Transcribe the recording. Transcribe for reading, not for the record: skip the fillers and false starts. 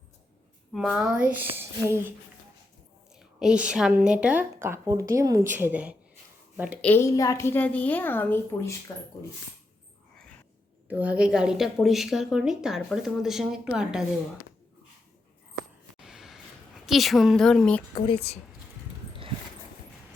মা এই সামনেটা কাপড় দিয়ে মুছে দেয়, বাট এই লাঠিটা দিয়ে আমি পরিষ্কার করি। তো আগে গাড়িটা পরিষ্কার করে নিই, তারপরে তোমাদের সঙ্গে একটু আড্ডা দেওয়া। কি সুন্দর মেঘ করেছে।